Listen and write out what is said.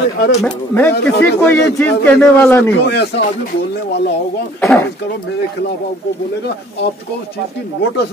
मैं किसी को ये चीज कहने वाला नहीं हूँ। ऐसा आदमी बोलने वाला होगा, करो मेरे खिलाफ आपको बोलेगा, आपको उस चीज की नोटिस।